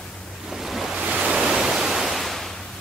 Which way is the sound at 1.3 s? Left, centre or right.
Centre.